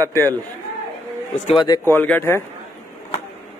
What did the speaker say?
तेल। उसके बाद एक कोलगेट है।